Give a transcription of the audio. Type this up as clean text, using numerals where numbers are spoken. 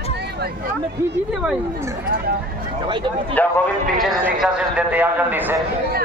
जाओ गोविंद पीछे से दीक्षा से देते आओ जल्दी से।